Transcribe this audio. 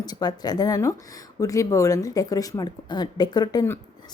ಪಾತ್ರೆ. ಅದನ್ನು ನಾನು ಉರ್ಲಿ ಬೌಲ್ ಅಂದರೆ ಡೆಕೋರೇಷನ್.